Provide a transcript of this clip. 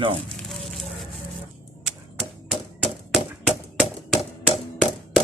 น้อง